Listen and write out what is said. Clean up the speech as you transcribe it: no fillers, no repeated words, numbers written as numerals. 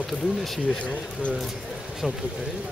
Wat te doen is hier zo op Saint-Tropez.